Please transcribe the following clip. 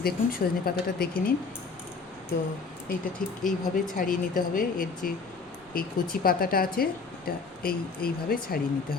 দেখুন সজনে পাতাটা দেখে নিন। তো এইটা ঠিক এইভাবে ছাড়িয়ে নিতে হবে। এর যে এই কচি পাতাটা আছে এটা এইভাবে ছাড়িয়ে নিতে হবে।